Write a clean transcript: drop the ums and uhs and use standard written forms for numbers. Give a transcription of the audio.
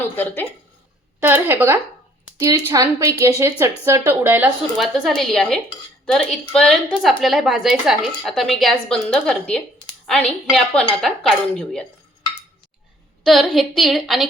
उतरते. तर हे बघा, तीळ छानपैकी असे चटचट उडायला सुरुवात झालेली आहे. तर इथपर्यंतच आपल्याला हे भाजायचं आहे. आता मी गॅस बंद करते आणि हे आपण आता काढून घेऊयात. तर हे तीळ आणि